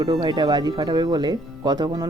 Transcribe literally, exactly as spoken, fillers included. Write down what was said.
ছোটো ভাইটা বাজি ফাটাবে বলে কতক্ষণ।